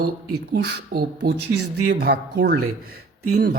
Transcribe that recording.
21 ও 25 দিয়ে ভাগ করলে 3।